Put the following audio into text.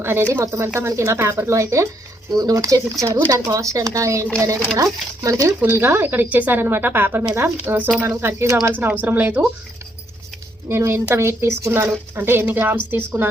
అనేది మొత్తం అంతా మనకి ఇలా పేపర్లో అయితే నోట్ చేసి ఇచ్చారు. దాని కాస్ట్ ఎంత ఏంటి అనేది కూడా మనకి ఫుల్గా ఇక్కడ ఇచ్చేసారనమాట పేపర్ మీద. సో మనం కన్ఫ్యూజ్ అవ్వాల్సిన అవసరం లేదు. నేను ఎంత వెయిట్ తీసుకున్నాను అంటే ఎన్ని గ్రామ్స్ తీసుకున్నాను.